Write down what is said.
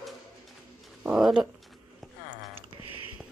और।